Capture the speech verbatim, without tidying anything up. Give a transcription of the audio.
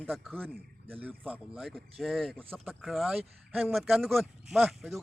ถ้าขึ้น อย่าลืมฝากกดไลค์กดแชร์กด subscribe ให้เหมือนกันทุกคนมาไปดู.